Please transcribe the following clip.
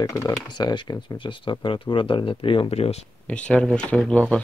Jeigu dar pasiaiškinsim čia su ta aparatūra, dar nepriėjom prie jos. Išsiardo šitas blokas.